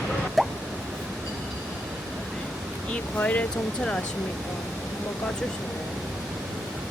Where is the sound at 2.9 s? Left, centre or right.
Centre.